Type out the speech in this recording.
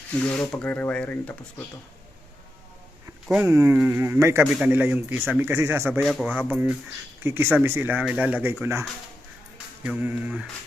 Siguro pag-rewiring tapos ko to. Kung may kabitan nila yung kisame, kasi sasabay ako habang kikisame sila, ilalagay ko na yung.